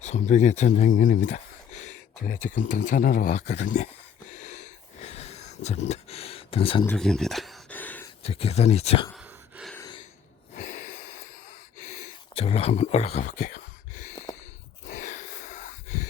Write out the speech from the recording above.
송정의 전영민입니다. 제가 지금 등산하러 왔거든요. 지금 등산 중입니다. 저 계단 있죠. 저로 한번 올라가 볼게요.